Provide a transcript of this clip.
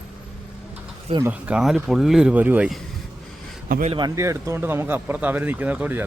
ഇത് കണ്ടോ, കാല് പൊള്ളി ഒരു പരുവായി. അപ്പോൾ അതിൽ വണ്ടി എടുത്തുകൊണ്ട് നമുക്ക് അപ്പുറത്ത് അവർ നിൽക്കുന്നിടത്തോട് ചെല്ലാം.